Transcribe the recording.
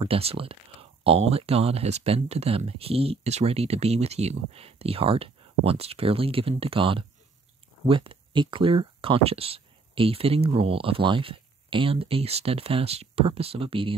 Or desolate. All that God has been to them, He is ready to be with you. The heart, once fairly given to God, with a clear conscience, a fitting rule of life, and a steadfast purpose of obedience.